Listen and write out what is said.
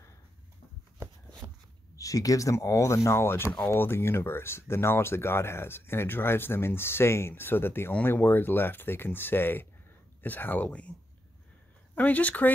She gives them all the knowledge in all of the universe, the knowledge that God has, and it drives them insane so that the only word left they can say is Halloween. I mean, just crazy.